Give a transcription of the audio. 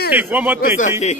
Keith, one more thing, Keith.